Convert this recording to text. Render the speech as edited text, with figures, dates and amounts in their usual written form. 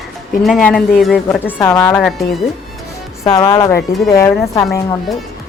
പിന്നെ ഞാൻ എന്ത് ചെയ്ത് കുറച്ച് സവാള കട്ട് ചെയ്ത് സവാള വഴറ്റി. ഇത് വേവുന്ന സമയം കൊണ്ട്.